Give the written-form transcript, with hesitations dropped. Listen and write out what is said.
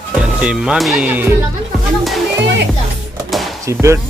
Yan si Mami. Si Bert.